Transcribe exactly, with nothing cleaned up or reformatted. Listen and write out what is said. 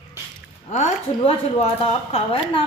हाँ छुलवा छुलवा तो आप खावा ना।